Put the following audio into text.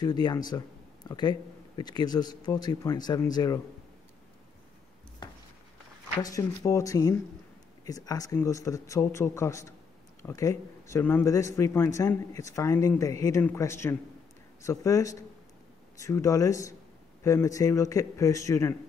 To the answer, okay, which gives us 40.70. Question 14 is asking us for the total cost, okay? So remember this 3.10, it's finding the hidden question. So first, $2 per material kit per student.